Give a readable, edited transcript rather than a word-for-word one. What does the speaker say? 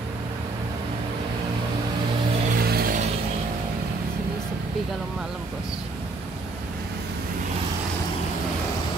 Sini sepi kalau malam, bos.